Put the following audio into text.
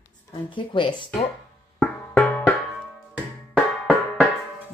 Anche questo.